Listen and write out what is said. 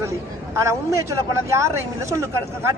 சொல்லி. ஆனா உண்மையை சொல்ல போனது யாரையும் இல்லை சொல்லு.